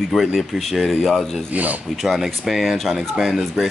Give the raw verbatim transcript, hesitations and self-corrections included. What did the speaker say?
We greatly appreciate it. Y'all just, you know, we trying to expand, trying to expand this great.